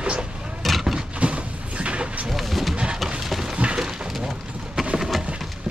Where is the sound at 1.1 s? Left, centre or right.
Right.